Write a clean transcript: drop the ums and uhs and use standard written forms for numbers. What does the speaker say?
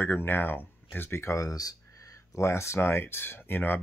Now is because last night, you know, I've